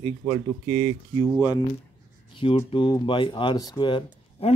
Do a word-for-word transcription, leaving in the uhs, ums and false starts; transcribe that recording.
Equal to K Q one Q two by R square. And.